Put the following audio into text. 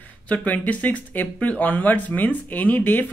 So 26th April onwards means any day.